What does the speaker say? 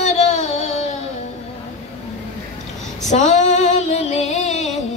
सामने।